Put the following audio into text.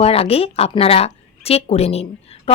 আগে আপনারা চেক করে নিন।